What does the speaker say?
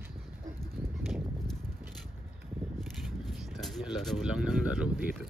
Kita niyo, laro lang ng laro dito.